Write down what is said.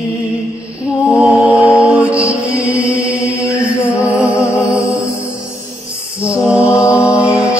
Oh Jesus, such